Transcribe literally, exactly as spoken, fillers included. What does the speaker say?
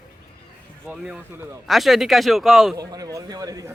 বল নিয়ে আমার চলে যাও। আসো, এদিকে আসো, কও। মানে বল নিয়ে আমার এদিকে।